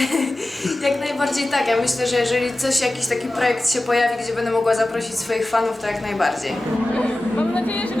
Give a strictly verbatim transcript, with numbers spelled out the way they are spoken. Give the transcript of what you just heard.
Jak najbardziej tak. Ja myślę, że jeżeli coś, jakiś taki projekt się pojawi, gdzie będę mogła zaprosić swoich fanów, to jak najbardziej. Mam nadzieję, że